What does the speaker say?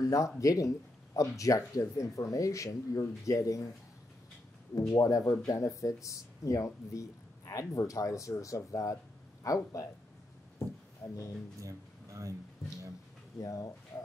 Not getting objective information. You're getting whatever benefits, the advertisers of that outlet. I mean, Yeah. You know,